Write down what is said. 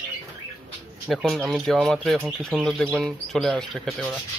দেখুন আমি দেওয়া মাত্রই এখন কি সুন্দর দেখবেন চলে আসবে খেতে ওরা।